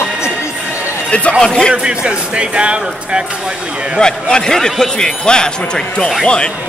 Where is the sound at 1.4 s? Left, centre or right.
Centre.